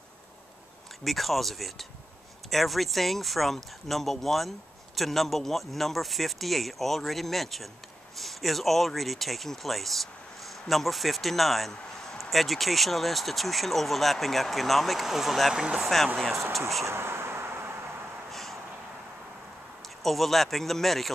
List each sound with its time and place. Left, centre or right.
1.0 s speech: centre
15.5 s speech: centre
16.8 s vehicle: right
18.3 s vehicle: centre
20.0 s speech: centre